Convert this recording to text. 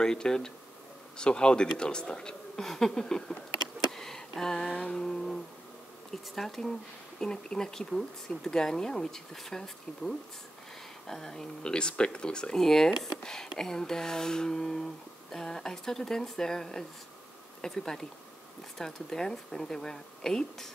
So how did it all start? It started in a kibbutz, in Degania, which is the first kibbutz. Respect, we say. Yes, and I started to dance there as everybody started to dance when they were 8.